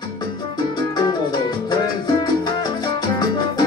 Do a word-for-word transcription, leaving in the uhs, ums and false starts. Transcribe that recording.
Uno, dos, tres.